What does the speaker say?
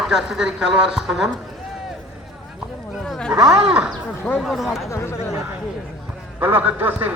জার্সিদের খেলোয়াড় সুমন এবং গোলরক্ষক জসিম।